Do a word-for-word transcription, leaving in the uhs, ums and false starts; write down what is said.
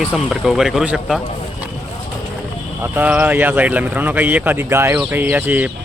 संपर्क वगैरे करू शकता. आता या साईडला मित्रांनो, काही एखादी गाय व काही अशी.